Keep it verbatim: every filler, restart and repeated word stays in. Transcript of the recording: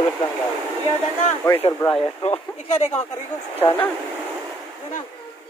Lang daw. Iya, na. Oy, Sir Brian. Ikaw di ka makarigos. Sana. Doon na.